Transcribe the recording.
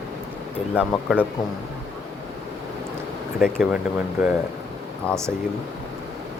எல்லா மக்களுக்கும் கிடைக்க வேண்டும் என்ற ஆசையில்.